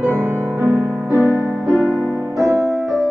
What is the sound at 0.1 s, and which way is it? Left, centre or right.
Music, right.